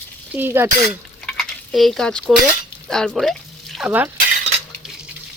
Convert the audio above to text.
ঠিক আছে, এই কাজ করে তারপরে আবার।